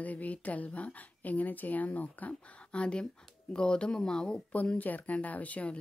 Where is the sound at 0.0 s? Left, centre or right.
Left.